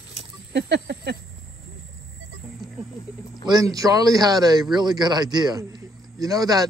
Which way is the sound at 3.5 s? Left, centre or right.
Centre.